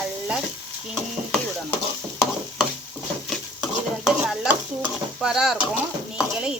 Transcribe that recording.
நல்லா கிண்டி விடணும். இது வந்து நல்லா சூப்பராக இருக்கும். நீங்களும்.